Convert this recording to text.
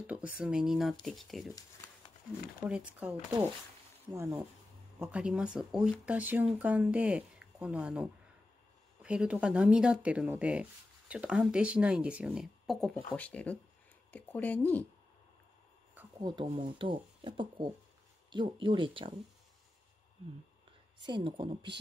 ょっと薄めになってきてる。これ使うと、もうわかります？置いた瞬間で、このフェルトが波立ってるので、ちょっと安定しないんですよね。ポコポコしてる。で、これに描こうと思うと、やっぱこう、よれちゃう。線のこのピシ